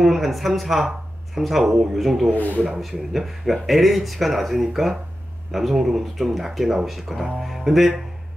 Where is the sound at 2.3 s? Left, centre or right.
Left.